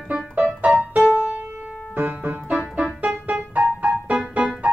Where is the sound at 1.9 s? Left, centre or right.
Right.